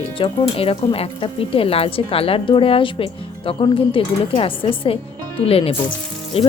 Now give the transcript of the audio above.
যখন এরকম একটা পিঠে লালচে কালার ধরে আসবে তখন কিন্তু এগুলোকে আস্তে আস্তে তুলে নেব।